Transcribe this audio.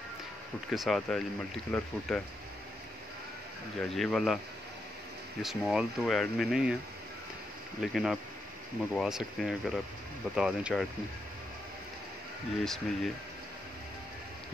Foot के साथ है, ये multi colour foot है। या ये वाला, ये स्मॉल तो ऐड में नहीं है, लेकिन आप मंगवा सकते हैं अगर आप बता दें चार्ट में। ये इसमें ये।